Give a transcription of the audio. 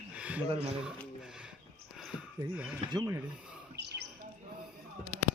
முதல் முதல்ல. சரியா ஜூம் பண்ணிடு.